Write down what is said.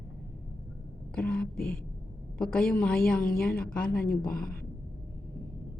Grabe. Pag kayo mahayang yan, akala nyo ba?